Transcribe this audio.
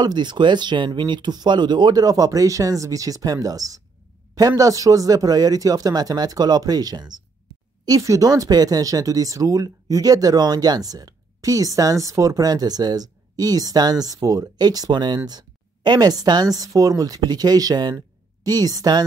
Solve this question, we need to follow the order of operations, which is PEMDAS. PEMDAS shows the priority of the mathematical operations. If you don't pay attention to this rule, you get the wrong answer. P stands for parentheses, E stands for exponent, M stands for multiplication, D stands